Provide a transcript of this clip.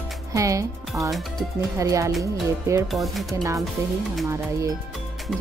हैं और कितनी हरियाली, ये पेड़ पौधों के नाम से ही हमारा ये।